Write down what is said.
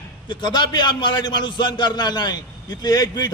ते कदापि आम्ही मराठी माणूस सहन करणार नाही. इथली एक वीट.